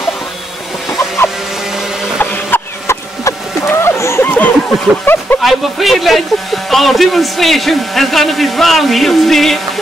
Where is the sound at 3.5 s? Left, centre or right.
Left.